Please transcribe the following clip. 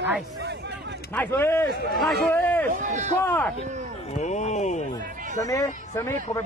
Nice. Nice, Luis. Nice, Luis. Score. Oh. Samir, Samir, cover.